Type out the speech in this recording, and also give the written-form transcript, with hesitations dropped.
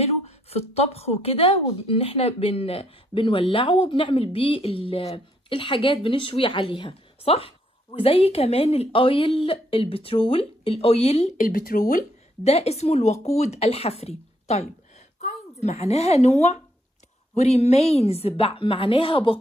في الطبخ وكده، وان إحنا بنولعه وبنعمل بيه الحاجات، بنشوي عليها، صح؟ وزي كمان ال oil البترول، ال oil البترول ده اسمه الوقود الحفري. طيب، kind معناها نوع، و remains معناها.